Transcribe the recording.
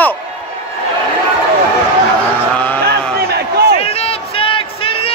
Set it up, Zach! Set it